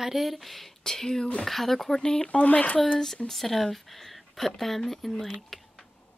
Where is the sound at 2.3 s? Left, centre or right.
Left.